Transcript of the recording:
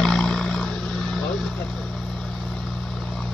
Load the petrol.